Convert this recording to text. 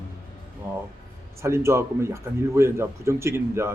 산림조합금은 약간 일부의 이제 부정적인 이제